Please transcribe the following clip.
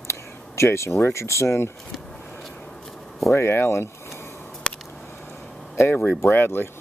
Jason Richardson, Ray Allen, Avery Bradley.